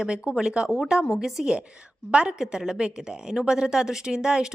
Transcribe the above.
ಬಳಿಕ ಊಟ ಮುಗಿಸಿಯೇ ಬ್ಯಾರಕ್ಗೆ ತೆರಳಬೇಕಿದೆ. ಇನ್ನು ಭದ್ರತಾ ದೃಷ್ಟಿಯಿಂದ ಇಷ್ಟು.